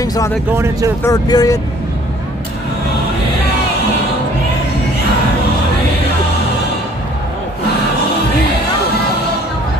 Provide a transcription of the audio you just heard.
On it going into the third period.